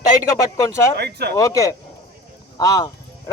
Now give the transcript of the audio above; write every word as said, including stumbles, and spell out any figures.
టైట్గా పట్టుకోండి sir. Okay. ఆ.